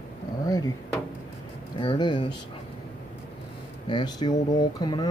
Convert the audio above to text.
Alrighty, there it is. Nasty old oil coming out.